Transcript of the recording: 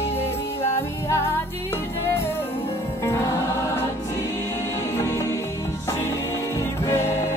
Biba bihagije.